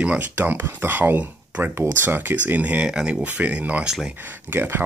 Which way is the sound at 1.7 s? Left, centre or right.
Right.